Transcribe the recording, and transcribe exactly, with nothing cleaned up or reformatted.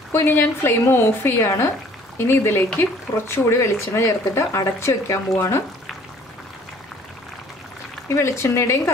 അപ്പോൾ ഇനി ഞാൻ ഫ്ലെയിം ഓഫ് ചെയ്യാണ്. ഇനി ഇതിലേക്ക് കുറച്ചുകൂടി വെളിച്ചെണ്ണ ചേർത്തിട്ട് അടച്ചു വെക്കാൻ പോവാണ്. ഈ വെളിച്ചെണ്ണയുടെയും